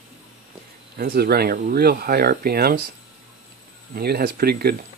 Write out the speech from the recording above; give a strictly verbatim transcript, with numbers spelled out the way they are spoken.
And this is running at real high R P Ms. And even has pretty good